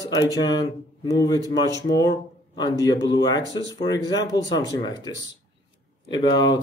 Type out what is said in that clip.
I can move it much more on the blue axis, for example, something like this, about.